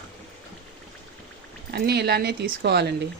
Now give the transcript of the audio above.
అన్నీ ఇలానే తీసుకోవాలండి.